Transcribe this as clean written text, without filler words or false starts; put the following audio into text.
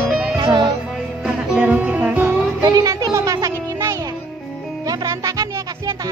Halo. Anak daro kita. Jadi nanti mau masangin Ina ya? Jangan berantakan ya, kasihan tangan.